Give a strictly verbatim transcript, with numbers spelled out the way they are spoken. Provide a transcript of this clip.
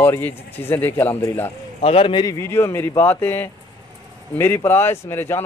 और ये चीज़ें देखिए अल्हम्दुलिल्लाह। अगर मेरी वीडियो, मेरी बातें, मेरी प्राइस, मेरे जान।